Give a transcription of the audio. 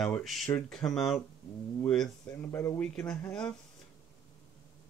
Now it should come out within about a week and a half.